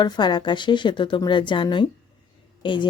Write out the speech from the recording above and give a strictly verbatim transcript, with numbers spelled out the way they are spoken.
ফারাক আসে সে তো তোমরা জানোই। এই যে।